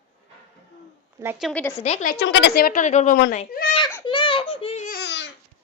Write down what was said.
Light চমকাইতেছে, দেখ light চমকাইতেছে, এবার তোরে ডরবো মনে হয়। না না।